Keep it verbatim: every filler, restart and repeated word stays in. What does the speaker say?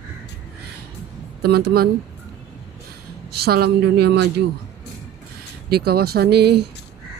Teman-teman, salam dunia maju. Di kawasan ini.